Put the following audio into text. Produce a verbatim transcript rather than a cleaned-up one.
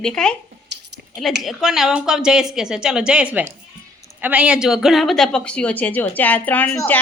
દેખાય? એટલે જ- કોણ હવે હું કહું, જયેશ કહેશે. ચલો જયેશભાઈ, હવે અહીંયા જો ઘણા બધા પક્ષીઓ છે. જો ચાર, ત્રણ, ચાર.